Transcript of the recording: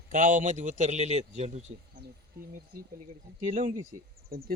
गावामध्ये उतरलेले आहेत झेंडूचे. आणि ती मिरची पलीकडची? ती लवंगीची, पण ती.